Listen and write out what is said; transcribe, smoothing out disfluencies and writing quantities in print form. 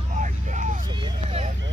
Y lo hizo bien el trabajo.